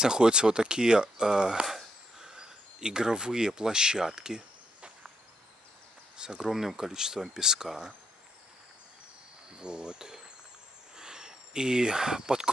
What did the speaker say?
Находятся вот такие игровые площадки с огромным количеством песка. Вот. И под